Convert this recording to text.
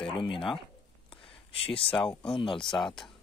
Lumina și s-au înălțat.